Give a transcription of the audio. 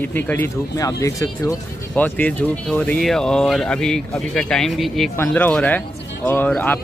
इतनी कड़ी धूप में आप देख सकते हो बहुत तेज़ धूप हो रही है और अभी का टाइम भी 1:15 हो रहा है। और आप।